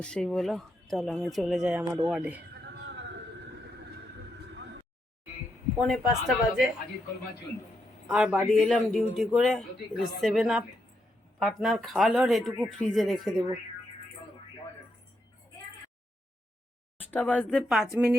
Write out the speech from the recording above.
সেই বলো, চলো আমি চলে যাই আমার ওয়ার্ডে। 4:45 বাজে, আর বাড়ি এলাম ডিউটি করে। 7 আপ পার্টনার খাওয়ালো, আর এটুকু ফ্রিজে রেখে দেবো। 10টা বাজতে 5 মিনিট।